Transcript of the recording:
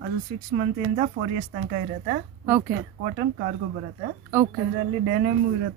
ಅದು 6 ಮಂತಿಂದ 4 ಇಯರ್ಸ್ ತನಕ ಇರುತ್ತೆ. ಕಾಟನ್ ಕಾರ್ಗೋ ಬರುತ್ತೆ. ಅದರಲ್ಲಿ ಡೆನಿಮ್ ಇರುತ್ತೆ.